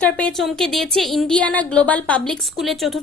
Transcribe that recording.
পেয়ে চমকে দিয়েছে Indiana global public স্কুলের চতুর্থ।